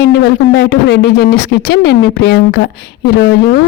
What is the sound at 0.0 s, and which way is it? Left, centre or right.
Speech, left.